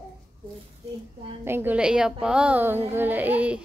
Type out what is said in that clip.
Putih. Pengen goleki apa? Goleki.